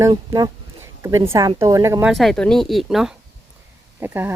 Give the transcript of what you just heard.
นึงเนาะก็เป็นสามตัวแล้วก็มาใส่ตัวนี้อีกเนาะ แล้วก็